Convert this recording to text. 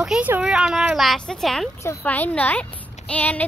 Okay, so we're on our last attempt to find nuts, and